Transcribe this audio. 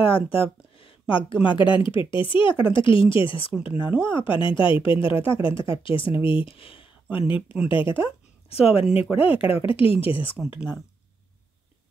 అంతా మగ్గడానికి పెట్టేసి అక్కడంతా క్లీన్ చేసేసుకుంటున్నాను. ఆ పని అంతా అయిపోయిన తర్వాత అక్కడంతా కట్ చేసినవి అవన్నీ ఉంటాయి కదా, సో అవన్నీ కూడా ఎక్కడొక్కడ క్లీన్ చేసేసుకుంటున్నాను.